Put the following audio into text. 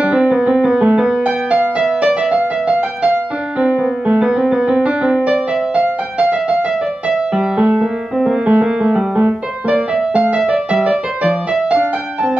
(no speech)